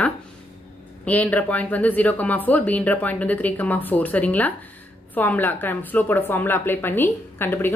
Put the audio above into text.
ஏன்ற பாயிண்ட் வந்து 0, 4, பின்ற பாயிண்ட் வந்து 3, 4, சரிங்களா? ஃபார்முலா, ஸ்லோப்போட ஃபார்முலா அப்ளை பண்ணி கண்டுபிடிக்கணும்.